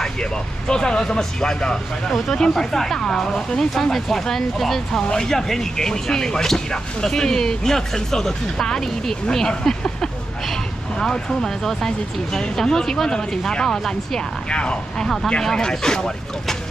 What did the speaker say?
鱼的无？桌上有什么喜欢的？我昨天不知道，我昨天30几分就是从我一样便宜给你啊，没关系啦。我去你要承受得住。打理脸面，然后出门的时候30几分，想说奇怪怎么警察把我拦下来，还好他没有很凶。